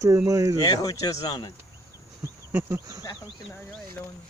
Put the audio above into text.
Sua irmã aí, José. É o tiozão, né? Não, não, é longe.